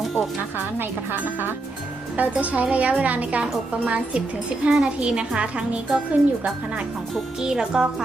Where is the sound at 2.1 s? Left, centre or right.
Right.